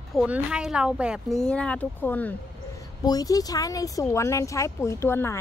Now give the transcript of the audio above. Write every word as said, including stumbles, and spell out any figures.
ผลให้เราแบบนี้นะคะทุกคน ปุ๋ยที่ใช้ในสวนแนนใช้ปุ๋ยตัวไหน